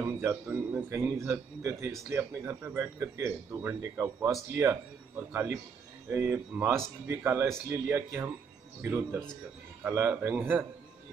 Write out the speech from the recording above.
हम जाते कहीं नहीं सकते थे, इसलिए अपने घर पे बैठ करके 2 घंटे का उपवास लिया और काली ये मास्क भी काला इसलिए लिया कि हम विरोध दर्ज कर रहे हैं। काला रंग है।